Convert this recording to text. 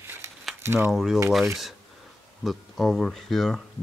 Now realize that over here.